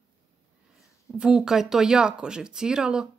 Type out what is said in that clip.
Vuka je to jako živciralo.